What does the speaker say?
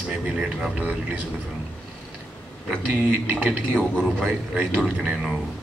Maybe later after the release of the film. ప్రతి టికెట్కి ₹1 రైతులకి నేను.